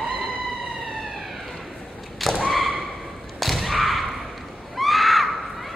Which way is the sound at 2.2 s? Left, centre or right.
Centre.